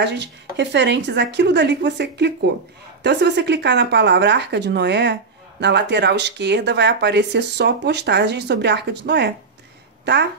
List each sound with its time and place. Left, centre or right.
0.0 s speech: right